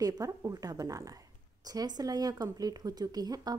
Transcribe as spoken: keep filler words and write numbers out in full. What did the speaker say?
Taper उल्टा बनाना है। छह सिलाइयाँ कंप्लीट हो चुकी हैं। अब।